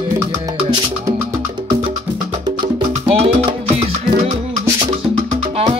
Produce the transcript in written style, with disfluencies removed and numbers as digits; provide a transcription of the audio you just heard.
Yeah. Oldies grooves.